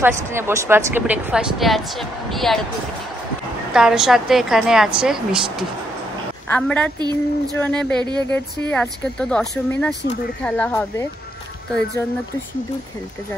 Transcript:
Breakfast নিয়ে বসবো। আজকে ব্রেকফাস্টে আছে মুড়ি আর ঘুগনি, তার সাথে এখানে আছে মিষ্টি। আমরা তিনজনে বেরিয়ে গেছি। আজকে তো দশমী না, সিঁদুর খেলা হবে, তো এই জন্য একটু সিঁদুর খেলতে যাচ্ছি।